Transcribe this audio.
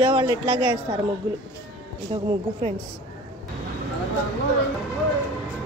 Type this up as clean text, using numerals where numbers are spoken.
వాళ్ళు ఇట్లాగే వేస్తారు ముగ్గులు. ఇదొక ముగ్గు ఫ్రెండ్స్.